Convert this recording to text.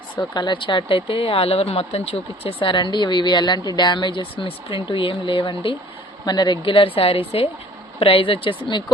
So colour chart అయితే all over మొత్తం చూపించేశారండి. ఇవి ఎలాంటి డ్యామేజెస్, మిస్ప్రింట్ ఏం లేవండి. మన రెగ్యులర్ శారీసే. ప్రైస్ వచ్చేసి మీకు.